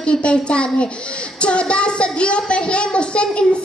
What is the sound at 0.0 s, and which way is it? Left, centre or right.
A child's voice, left.